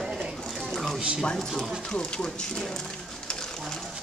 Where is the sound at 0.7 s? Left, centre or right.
Centre.